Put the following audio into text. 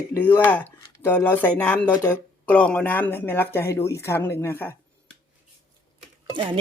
หรือว่าตอนเราใส่น้ำเราจะกรองเอาน้ำนะแม่รักจะให้ดูอีกครั้งหนึ่งนะคะ